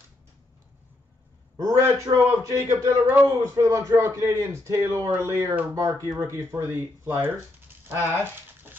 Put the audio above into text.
Retro of Jacob De La Rose for the Montreal Canadiens. Taylor Leier, marquee rookie for the Flyers. Ash.